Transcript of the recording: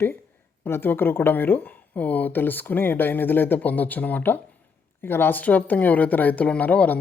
ప్రతి ఒక్కరు కూడా మీరు తెలుసుకుని నిధులు అయితే పొందొచ్చు అనమాట. ఇక రాష్ట్ర వ్యాప్తంగా ఎవరైతే రైతులు ఉన్నారో వారందరూ.